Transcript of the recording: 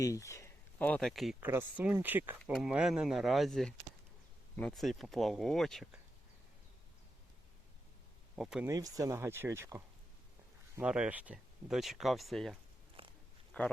Отакий красунчик у мене наразі на цей поплавочок опинився на гачочку. Нарешті дочекався я.